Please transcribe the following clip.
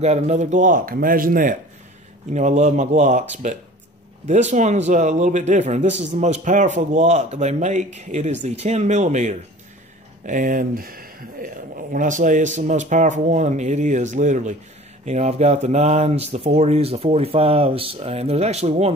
Got another Glock. Imagine that. You know, I love my Glocks, but this one's a little bit different. This is the most powerful Glock they make. It is the 10 millimeter. And when I say it's the most powerful one, it is literally. You know, I've got the 9s, the 40s, the 45s, and there's actually one.